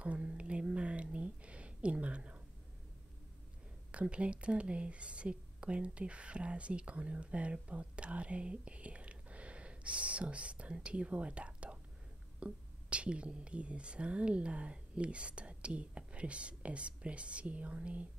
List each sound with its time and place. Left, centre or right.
0.0 s whispering: right
3.9 s speech: right